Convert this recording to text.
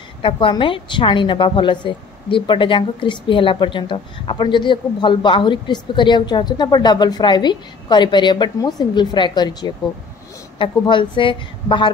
ତାକୁ ଆମେ ଛାଣି ନେବା ଭଲସେ, ଦୁଇପଟ ଯାକ କ୍ରିସ୍ପି ହେଲା ପର୍ଯ୍ୟନ୍ତ। ଆପଣ ଯଦି ତାକୁ ଭଲ ଆହୁରି କ୍ରିସ୍ପି କରିବାକୁ ଚାହୁଁଛନ୍ତି, ଆପଣ ଡବଲ୍ ଫ୍ରାଏ ବି କରିପାରିବେ, ବଟ୍ ମୁଁ ସିଙ୍ଗଲ୍ ଫ୍ରାଏ କରିଛି ୟାକୁ। ତାକୁ ଭଲସେ ବାହାର।